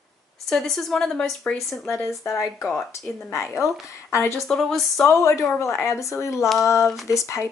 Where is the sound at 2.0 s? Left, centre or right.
Left.